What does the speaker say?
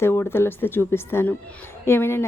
ఉడతలు వస్తే చూపిస్తాను. ఏమైనా.